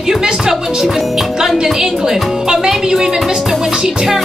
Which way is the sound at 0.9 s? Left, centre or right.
Centre.